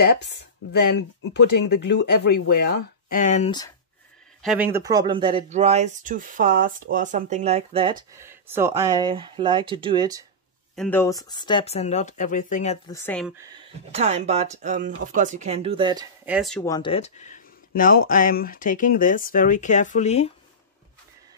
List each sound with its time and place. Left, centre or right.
0.0 s speech: left; by 3.7 s centre
4.4 s speech: centre; by 8.0 s right
8.2 s speech: centre
10.8 s speech: centre; by 12.7 s left
12.8 s speech: centre
13.9 s speech: right
16.3 s speech: centre
16.6 s speech: centre